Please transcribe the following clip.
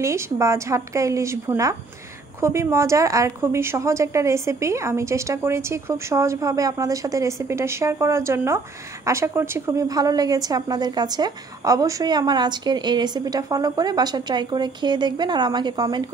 ইলিশ বা ঝাটকা ইলিশ ভুনা। খুবই মজার আর খুবই সহজ একটা রেসিপি। আমি চেষ্টা করেছি খুব সহজভাবে আপনাদের সাথে রেসিপিটা শেয়ার করার জন্য। আশা করছি খুবই ভালো লেগেছে আপনাদের কাছে। অবশ্যই আমার আজকের এই রেসিপিটা ফলো করে বাসায় ট্রাই করে খেয়ে দেখবেন আর আমাকে কমেন্ট।